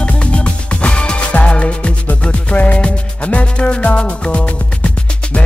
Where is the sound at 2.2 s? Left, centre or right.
Left.